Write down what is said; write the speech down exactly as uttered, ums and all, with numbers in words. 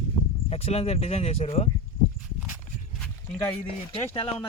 Excellence design చేశారు. ఇంకా ఇది టేస్ట్ ఎలా ఉన్నది?